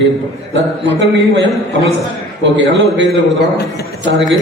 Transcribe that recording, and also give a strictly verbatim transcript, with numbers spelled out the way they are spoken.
மக்கள் Needhi Maiam Kamal sir. Okay, நல்ல ஒரு கைதட்டல் கொடுத்தோம் சாருக்கு.